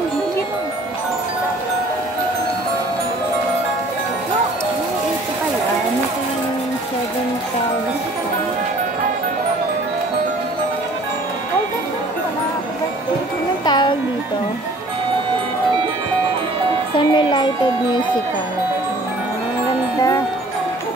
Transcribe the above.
Ay, ito pala. Ano ito yung 7,000? Anong tawag dito? Semi-lighted musical. Ah, ganda.